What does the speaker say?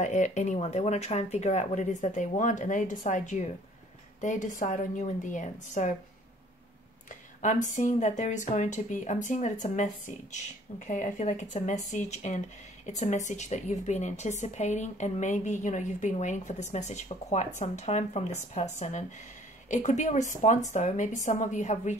Anyone. They want to try and figure out what it is that they want, and they decide you. They decide on you in the end. So I'm seeing that there is going to be, I'm seeing that it's a message, okay? I feel like it's a message, and it's a message that you've been anticipating, and maybe, you know, you've been waiting for this message for quite some time from this person. And it could be a response though. Maybe some of you have reached